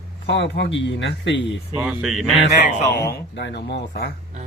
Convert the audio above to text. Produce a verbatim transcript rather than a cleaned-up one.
พ่อพ่อกี่ยีนนะสี่ พ่อสี่แม่ แม่ สอง สอง ได้ normal ซะ